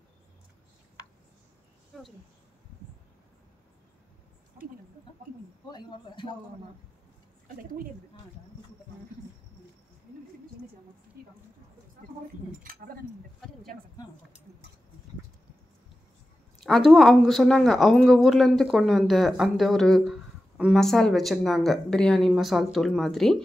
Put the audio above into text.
அதுவும் அவங்க சொன்னாங்க, அவங்க ஊர்லேருந்து கொண்டு வந்த அந்த ஒரு மசால் வச்சுருந்தாங்க, பிரியாணி மசால் தூள் மாதிரி.